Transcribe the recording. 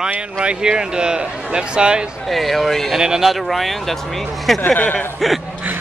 Ryan right here on the left side. Hey, how are you? And then another Ryan, that's me.